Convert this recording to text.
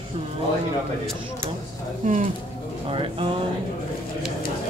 I'll let you know if I do. Alright.